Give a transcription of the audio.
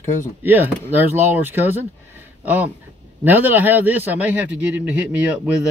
Cousin. Yeah, there's Lawler's cousin. Now that I have this, I may have to get him to hit me up with